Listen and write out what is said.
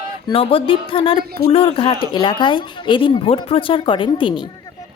নবদ্বীপ থানার পুলোরঘাট এলাকায় এদিন ভোট প্রচার করেন তিনি।